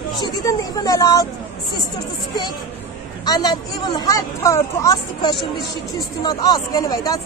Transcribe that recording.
She didn't even allow sister to speak and then even helped her to ask the question which she chose to not ask anyway. That's